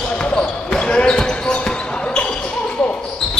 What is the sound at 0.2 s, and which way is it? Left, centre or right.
Basketball bounce, centre.